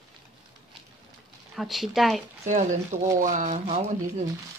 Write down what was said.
好期待。这要人多啊，然后问题是。